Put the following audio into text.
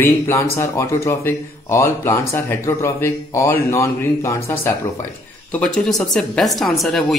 Green plants are autotrophic, all plants are heterotrophic, all non green plants are saprophyte. तो बच्चों जो सबसे best answer है वो